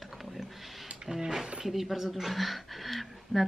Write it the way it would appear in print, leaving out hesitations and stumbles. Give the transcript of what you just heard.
Tak powiem. Kiedyś bardzo dużo na